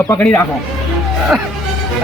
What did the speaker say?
પકડી રાખો.